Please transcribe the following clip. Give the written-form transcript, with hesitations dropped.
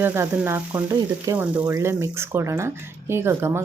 ಇವಾಗ ಅದನ್ನು ಹಾಕ್ಕೊಂಡು ಇದಕ್ಕೆ ಒಂದು ಒಳ್ಳೆ ಮಿಕ್ಸ್ ಕೊಡೋಣ. ಈಗ ಘಮ.